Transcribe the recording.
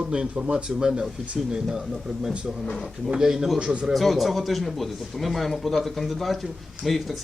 Жодної інформації в мене офіційної на предмет цього немає. Тому я і не можу зреагувати. Цього тижня буде. Тобто ми маємо подати кандидатів, ми їх так.